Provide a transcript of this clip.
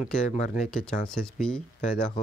उनके मरने के चांसेस भी पैदा हो।